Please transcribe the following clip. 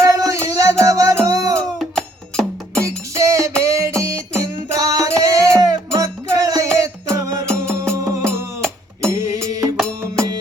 ಇಲ್ಲದವರು ಭಿಕ್ಷೆ ಬೇಡಿ ತಿಂತಾರೆ ಮಕ್ಕಳ ಹೆತ್ತವರು. ಈ ಭೂಮಿ.